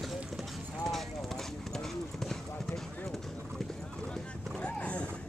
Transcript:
No, I take pills.